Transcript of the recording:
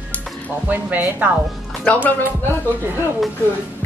Bỏ quên vé tàu. Đúng đúng đúng, đó là câu chuyện rất là buồn cười.